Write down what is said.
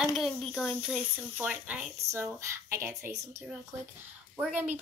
I'm gonna be going to play some Fortnite, so I gotta tell you something real quick. We're gonna be